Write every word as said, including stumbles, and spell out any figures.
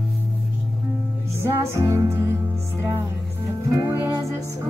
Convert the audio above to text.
I zaschnięty strach zdrapuje ze skóry.